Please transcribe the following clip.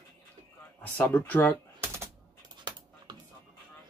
A Cybertruck.